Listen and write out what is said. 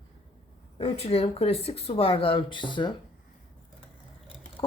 Ölçülerim klasik su bardağı ölçüsü.